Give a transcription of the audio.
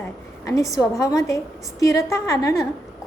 आणि स्वभावामध्ये स्थिरता आणणं.